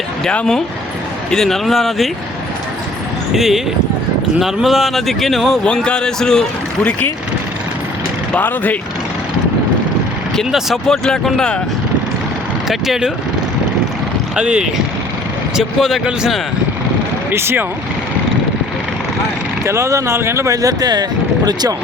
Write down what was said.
Dam. ఇది నర్మదా నది. ఇది నర్మదా నదికి ఓంకారేశ్వరు గుడికి భారతి కింద సపోర్ట్ లేకుండా కట్టాడు. అది చెప్పుకోదగ్గలసిన విషయం. తెల్లవారు 4 గంటలు బయలుదేరితే ఇప్పుడు వచ్చాం.